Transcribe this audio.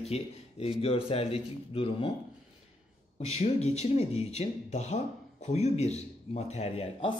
Görseldeki durumu ışığı geçirmediği için daha koyu bir materyal.